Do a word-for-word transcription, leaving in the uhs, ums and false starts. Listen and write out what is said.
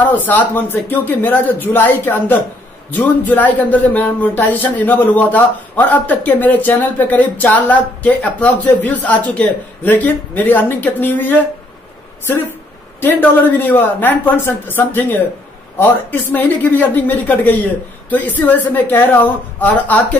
रहा हूँ सात मंथ से, क्योंकि मेरा जो जुलाई के अंदर, जून जुलाई के अंदर जो मोनेटाइजेशन इनेबल हुआ था और अब तक के मेरे चैनल पे करीब चार लाख के अप्रॉक्स व्यूज आ चुके हैं, लेकिन मेरी अर्निंग कितनी हुई है? सिर्फ टेन डॉलर भी नहीं हुआ, nine point something है। और इस महीने की भी अर्निंग मेरी कट गई है। तो इसी वजह से मैं कह रहा हूं और आपके।